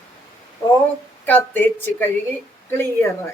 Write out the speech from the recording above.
ഒക്കെ തേച്ച് കഴുകി ക്ലിയറായി.